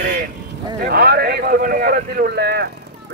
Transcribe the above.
ஆரணி சுற்றுப்புறத்தில் உள்ள.